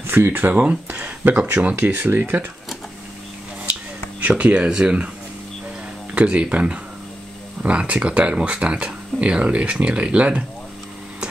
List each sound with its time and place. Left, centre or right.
0.0 s speech: right
4.2 s speech: right
6.1 s speech: right